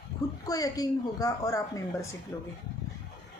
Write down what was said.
खुद को यकीन होगा और आप मेंबरशिप लोगे।